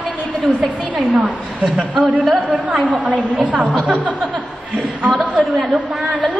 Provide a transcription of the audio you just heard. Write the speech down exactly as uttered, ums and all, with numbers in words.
นิดๆจะดูเซ็กซี่หน่อยๆ เออดูแล้วแบบดูน้ำลายหกอะไรอย่างนี้หรือเปล่า อ๋อต้องคือดูแลรูปร่างแล้ว